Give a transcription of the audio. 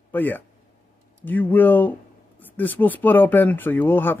But yeah, this will split open, so you will have